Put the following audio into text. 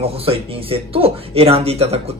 細いピンセットを選んでいただく。